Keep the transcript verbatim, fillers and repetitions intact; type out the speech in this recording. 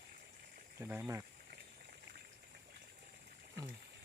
เสียดายมาก อืม